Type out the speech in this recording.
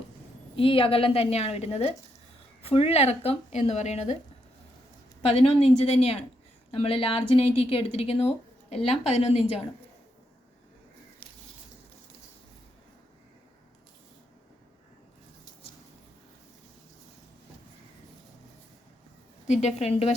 ഈ അകലം തന്നെയാണ് വരുന്നത്. ഫുൾ ഇറക്കം എന്ന് പറയുന്നത് 11 ഇഞ്ച് തന്നെയാണ്. നമ്മൾ ലാർജ് നൈറ്റിക്ക് എടുത്തിരിക്കുന്നു എല്ലാം 11 ഇഞ്ചാണ്. ഇതിന്റെ ഫ്രണ്ട്.